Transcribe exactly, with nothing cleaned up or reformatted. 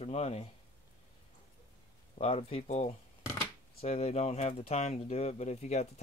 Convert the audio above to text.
Money. A lot of people say they don't have the time to do it, but if you got the